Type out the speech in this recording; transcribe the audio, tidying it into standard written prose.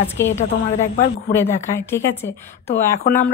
আজকে এটা তোমাদের একবার ঘুরে দেখায়, ঠিক আছে? তো এখন আমরা